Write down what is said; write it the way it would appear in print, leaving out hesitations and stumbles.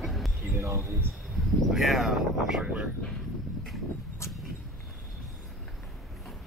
You need all of these? Yeah, hardware.